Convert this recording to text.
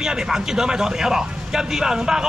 边仔袂房，镜头莫拖平好无？咸猪肉200块。